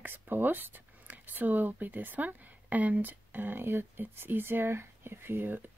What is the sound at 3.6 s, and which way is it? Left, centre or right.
Speech, right.